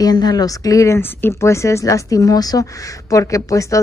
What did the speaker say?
Tienda los clearance y pues es lastimoso porque pues todo.